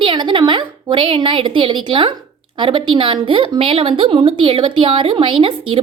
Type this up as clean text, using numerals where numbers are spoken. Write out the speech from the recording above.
மீதியானது நம்ம ஒரே எண்ணாக எடுத்து எழுதிக்கலாம். 64 மேலே வந்து 376 மைனஸ்.